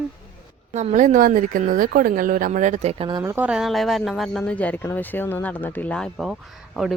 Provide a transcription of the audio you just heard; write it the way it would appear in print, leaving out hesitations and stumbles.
നമ്മൾ ഇന്ന് വന്നിരിക്കുന്നത് കൊടുങ്ങല്ലൂർ നമ്മുടെ അടുത്തേക്കാണ്. നമ്മൾ കുറേ നാളായി വരണം വരണം എന്ന് വിചാരിക്കണം, പക്ഷേ ഒന്നും നടന്നിട്ടില്ല. ഇപ്പോൾ.